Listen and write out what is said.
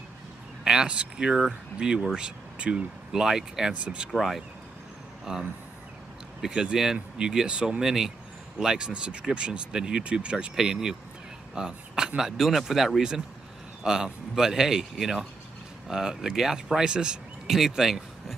Ask your viewers to like and subscribe, because then you get so many likes and subscriptions that YouTube starts paying you. I'm not doing it for that reason, but hey, you know, the gas prices, anything.